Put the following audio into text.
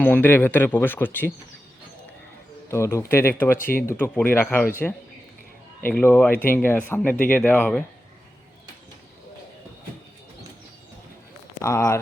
মন্দিরের ভেতরে প্রবেশ করছি। তো ঢুকতেই দেখতে পাচ্ছি দুটো পড়ি রাখা হয়েছে, এগুলো I think সামনের দিকে দেওয়া হবে। আর।